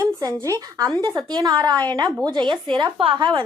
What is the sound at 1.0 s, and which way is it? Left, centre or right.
A woman's voice, right.